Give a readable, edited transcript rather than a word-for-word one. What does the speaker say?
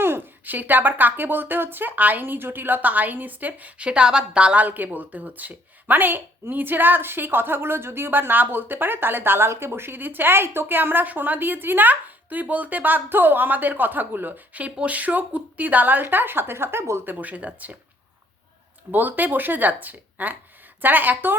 সেটা আবার কাকে বলতে হচ্ছে? আইনি জটিলতা, আইনি স্টেপ, সেটা আবার দালালকে বলতে হচ্ছে। মানে নিজেরা সেই কথাগুলো যদিও বা না বলতে পারে, তাহলে দালালকে বসিয়ে দিচ্ছে, এই তোকে আমরা সোনা দিয়েছি না, তুই বলতে বাধ্য আমাদের কথাগুলো। সেই পোষ্য কুত্তি দালালটা সাথে সাথে বলতে বসে যাচ্ছে, বলতে বসে যাচ্ছে। হ্যাঁ, যারা এত